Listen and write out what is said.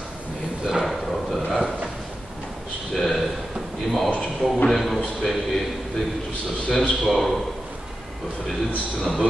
На Интеракт, Ротаракт ще има още по-големи успехи, тъй като съвсем скоро в редиците на